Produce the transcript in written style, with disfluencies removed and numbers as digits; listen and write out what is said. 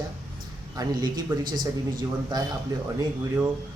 आणि लेखी परीक्षेसाठी मी जिवंत आहे. आपले अनेक व्हिडिओ.